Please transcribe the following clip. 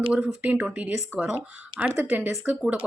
ஒரு 15-20 டேஸ்க்கு வரும். அடுத்த 10 டேஸ்க்கு கூட.